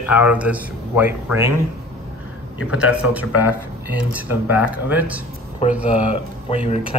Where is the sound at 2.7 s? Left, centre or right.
Centre.